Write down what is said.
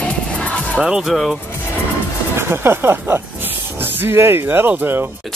That'll do. Z8, that'll do.